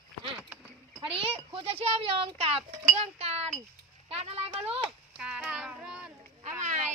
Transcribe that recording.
อ่ะ คราวนี้ครูจะเชื่อมโยงกับเรื่องการอะไรคะลูก การร่อน เอาใหม่